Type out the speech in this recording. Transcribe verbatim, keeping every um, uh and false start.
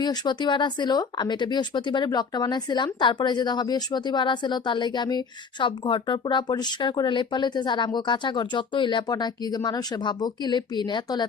বৃহস্পতিবার আছিল, আমি এটা বৃহস্পতিবারে ব্লগটা বানাইছিলাম। তারপরে যে দেখো বৃহস্পতিবার আছিল, তার লেগে আমি সব ঘরটর পুরা পরিষ্কার করে লেপা লইতেছি। আর আমগো কাঁচা ঘর যতই লেপো না কি, যে মানুষে ভাববো কি লেপি না এত।